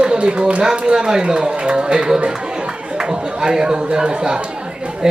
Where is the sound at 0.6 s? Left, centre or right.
Right.